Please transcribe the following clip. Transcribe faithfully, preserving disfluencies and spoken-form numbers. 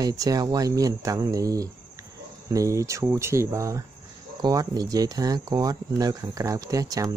家外面等你，你出去吧。 គាត់និយាយថាគាត់នៅខាងក្រៅផ្ទះចាំ។